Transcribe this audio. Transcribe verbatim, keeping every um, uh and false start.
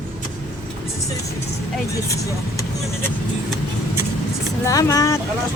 Ay, Diyos ko. Salamat.